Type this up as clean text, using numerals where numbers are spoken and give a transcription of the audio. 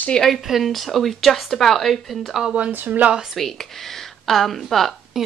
Opened, or we've just about opened our ones from last week, but you